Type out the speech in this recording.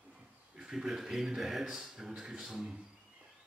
If people had pain in their heads, they would give some.